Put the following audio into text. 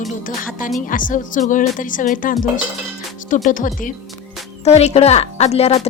होतं. हाताने असं चुरगळलं तरी सगळे तांदूळ तुटत होते. तर इकडं आदल्या रात्री.